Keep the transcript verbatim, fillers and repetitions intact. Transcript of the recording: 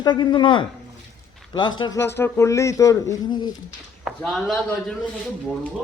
এটা কিন্তু নয়, প্লাস্টার ফ্লাস্টার করলেই তোর এখানে। জানলা দরজাগুলো কত বড়।